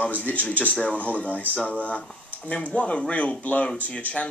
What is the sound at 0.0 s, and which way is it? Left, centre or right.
Speech, left.